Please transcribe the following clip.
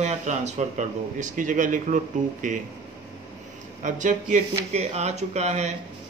यहाँ ट्रांसफ़र कर दो, इसकी जगह लिख लो 2k। अब जब कि ये 2k आ चुका है।